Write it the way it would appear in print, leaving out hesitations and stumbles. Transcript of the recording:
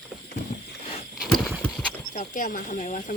จะเอาแก้วมาทำไมวะ